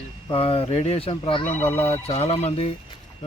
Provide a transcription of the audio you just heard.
Radiation problem వల్ల చాలామంది.